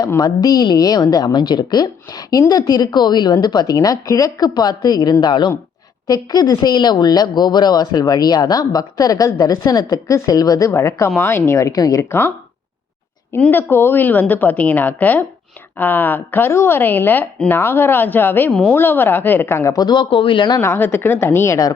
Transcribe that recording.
மத்தியிலேயே வந்து அமைஞ்சிருக்கு. இந்த திருக்கோவில் வந்து பார்த்திங்கன்னா கிழக்கு பார்த்து இருந்தாலும் தெற்கு திசையில் உள்ள கோபுரவாசல் வழியாக தான் பக்தர்கள் தரிசனத்துக்கு செல்வது வழக்கமாக இன்னி வரைக்கும் இருக்கான். இந்த கோவில் வந்து பார்த்திங்கனாக்க கருவறையில் நாகராஜாவே மூலவராக இருக்காங்க. பொதுவாக கோவிலனா நாகத்துக்குன்னு தனி இடம் இருக்கும்.